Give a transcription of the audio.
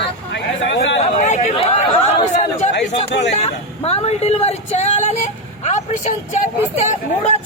అమ్మాయికి ఆపరేషన్ చేపించకుండా మామూలు డెలివరీ చేయాలని, ఆపరేషన్ చేపిస్తే మూడో.